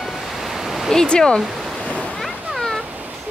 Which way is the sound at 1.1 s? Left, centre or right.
Left.